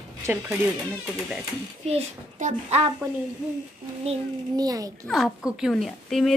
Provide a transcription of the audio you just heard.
चल खड़ी हो जा, मेरे को भी बैठनी। फिर तब आपको नींद नहीं आएगी। आपको क्यों नहीं आती? मेरे।